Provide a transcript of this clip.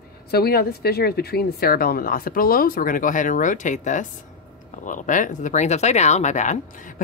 So we know this fissure is between the cerebellum and the occipital lobe, so we're going to go ahead and rotate this a little bit. So the brain's upside down, my bad.